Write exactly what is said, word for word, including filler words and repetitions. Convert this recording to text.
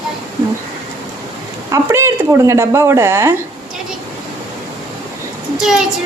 அப்படியே எடுத்து போடுங்க டப்பாவோட.